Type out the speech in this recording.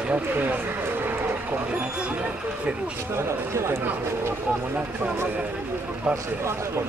Iată o combinație fericită pentru o comună care bate acolo.